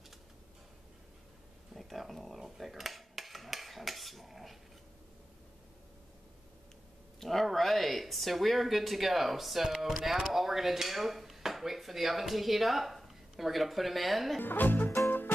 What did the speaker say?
Make that one a little bigger. That's kind of small. All right, so we are good to go. So now all we're gonna do, wait for the oven to heat up, and we're gonna put them in.